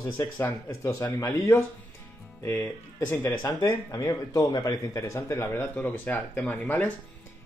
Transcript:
Se sexan estos animalillos. Es interesante, a mí todo me parece interesante, la verdad, todo lo que sea el tema de animales.